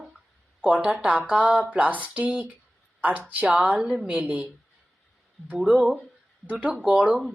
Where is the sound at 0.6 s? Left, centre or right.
Right.